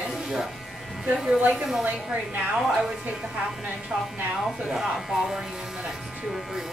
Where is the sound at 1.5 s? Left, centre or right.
Centre.